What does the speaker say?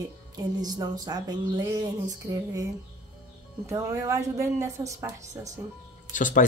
Eles não sabem ler nem escrever. Então eu ajudo eles nessas partes assim. Seus pais